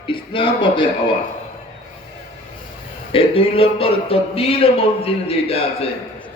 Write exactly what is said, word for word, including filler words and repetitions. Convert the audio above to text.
ইসলাম মতে হওয়া। এই দুই নম্বর তদবীর মঞ্জিল যেটা আছে।